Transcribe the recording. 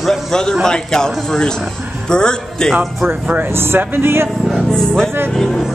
Brother Mike out for his birthday. For 70th, was it?